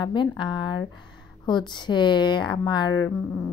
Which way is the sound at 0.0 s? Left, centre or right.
Centre.